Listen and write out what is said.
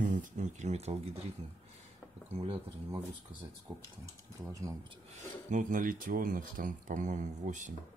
Никель-металлгидридный аккумулятор, не могу сказать, сколько там должно быть. Ну вот на литий-ионных там, по-моему, 8.